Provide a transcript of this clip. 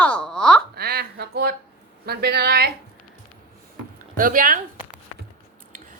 อ่ะสะกดมันเป็นอะไร เติมยัง